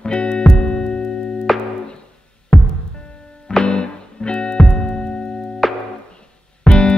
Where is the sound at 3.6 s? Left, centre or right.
Left.